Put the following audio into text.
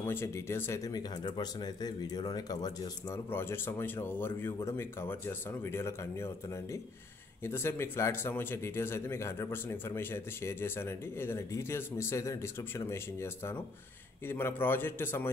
సంబంధించిన డీటెయిల్స్ అయితే మీకు 100% అయితే వీడియోలోనే కవర్ చేస్తున్నాను. ప్రాజెక్ట్ సంబంధించిన ఓవర్ వ్యూ కూడా మీకు కవర్ చేస్తాను. వీడియోలో కంటిన్యూ అవుతుందండి. ఇంతసేపు మీకు ఫ్లాట్ సంబంధించిన డీటెయిల్స్ అయితే మీకు 100% ఇన్ఫర్మేషన్ అయితే షేర్ చేశానండి. ఏదైనా డీటెయిల్స్ మిస్ అయితే నేను డిస్క్రిప్షన్లో మెన్షన్ చేస్తాను. ఇది మన ప్రాజెక్ట్ సంబంధించిన.